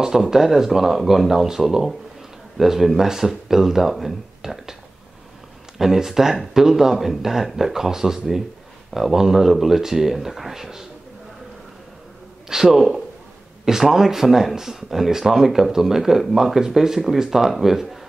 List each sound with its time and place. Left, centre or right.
0.0 s speech: centre
5.8 s speech: centre
12.4 s speech: centre